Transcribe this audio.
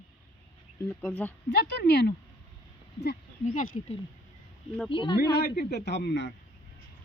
नको जा. जातो ज्ञानू, जा, मी घालते तरी. नको. मी नाही तिथं थांबणार.